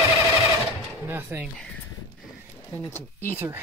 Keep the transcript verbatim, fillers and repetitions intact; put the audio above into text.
Nothing. I need some ether.